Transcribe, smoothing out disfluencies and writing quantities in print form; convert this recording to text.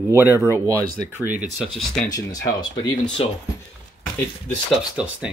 Whatever it was that created such a stench in this house. But even so, this stuff still stinks.